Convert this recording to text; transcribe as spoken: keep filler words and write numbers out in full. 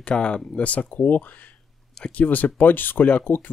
Ficar nessa cor. Aqui você pode escolher a cor que